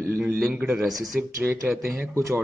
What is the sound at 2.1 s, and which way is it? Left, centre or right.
Speech, right.